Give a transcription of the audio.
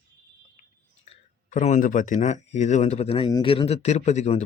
அப்புறம் வந்து பார்த்திங்கன்னா இது வந்து பார்த்திங்கன்னா இங்கேருந்து திருப்பதிக்கு வந்து.